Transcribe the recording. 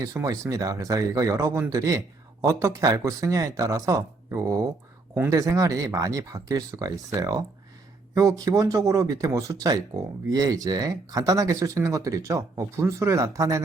숨어 있습니다. 그래서 이거 여러분들이 어떻게 알고 쓰냐에 따라서 요 공대 생활이 많이 바뀔 수가 있어요. 요 기본적으로 밑에 뭐 숫자 있고 위에 이제 간단하게 쓸 수 있는 것들 있죠. 뭐 분수를 나타내는